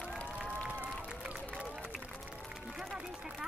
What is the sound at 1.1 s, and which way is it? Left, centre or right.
Run, right.